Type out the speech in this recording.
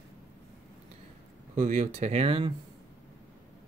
Julio Teheran.